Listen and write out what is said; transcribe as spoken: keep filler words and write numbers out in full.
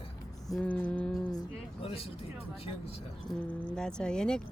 음, 어렸을 때 있던 기억이 있어요. 음, 맞아. 얘네.